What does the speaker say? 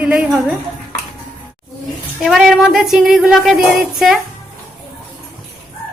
দিলেই হবে। এবার এর মধ্যে চিংড়িগুলোকে দিয়ে দিচ্ছে।